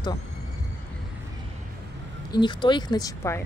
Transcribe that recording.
І ніхто їх не чіпає.